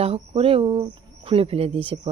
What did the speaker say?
যা হোক করে ও খুলে ফেলে দিয়েছে।